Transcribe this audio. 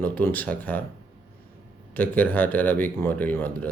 নতুন শাখা Tekerhat Arabic model মাদ্রাসা।